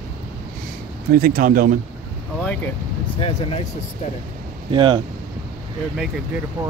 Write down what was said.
What do you think, Tom Doman? I like it. It has a nice aesthetic. Yeah. It would make a good horror.